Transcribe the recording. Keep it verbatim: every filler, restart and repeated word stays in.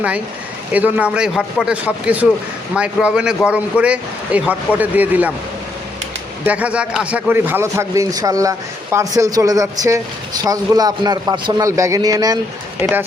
নাই, এজন্য আমরা এই হটপটে সব কিছু মাইক্রো ওভেনে গরম করে এই হটপটে দিয়ে দিলাম। দেখা যাক, আশা করি ভালো থাকবে ইনশাল্লাহ। পার্সেল চলে যাচ্ছে, সসগুলো আপনার পার্সোনাল ব্যাগে নিয়ে নেন। এটা।